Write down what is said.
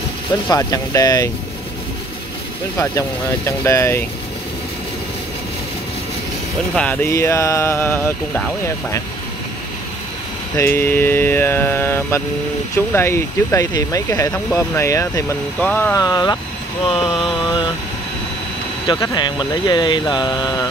Bến phà Trần Đề, bến phà Trần Đề, bến phà đi Côn Đảo nha các bạn. Thì mình xuống đây, trước đây thì mấy cái hệ thống bơm này á, thì mình có lắp cho khách hàng mình ở đây là.